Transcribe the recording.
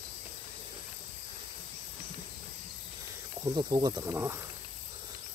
こんな遠かったかな。